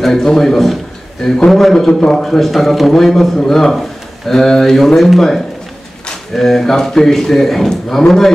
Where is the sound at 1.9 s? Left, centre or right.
Centre.